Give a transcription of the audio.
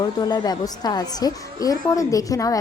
তোলার ব্যবস্থা আছে। এরপরে দেখে নাও।